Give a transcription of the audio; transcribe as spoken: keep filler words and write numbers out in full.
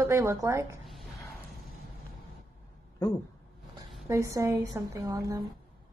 What they look like. Ooh. They say something on them.